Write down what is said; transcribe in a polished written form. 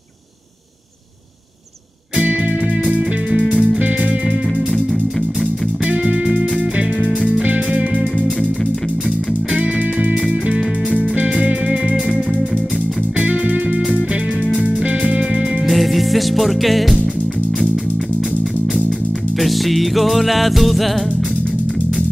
Me dices por qué persigo la duda.